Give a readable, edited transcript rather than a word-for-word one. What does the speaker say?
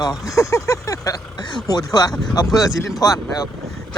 เนาะ โหที่ว่าอำเภอสิรินธรนะครับ